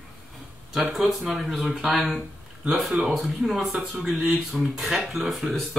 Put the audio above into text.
Seit kurzem habe ich mir so einen kleinen Löffel aus Olivenholz dazu gelegt. So ein Crepe-Löffel ist